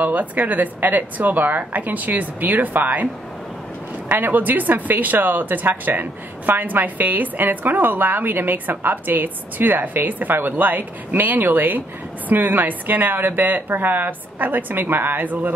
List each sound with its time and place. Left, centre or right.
0.0 s speech: right
4.1 s speech: right